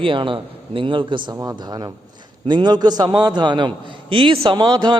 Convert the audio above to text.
നിങ്ങൾക്ക് സമാധാനം, നിങ്ങൾക്ക് സമാധാനം. ഈ സമാധാനം.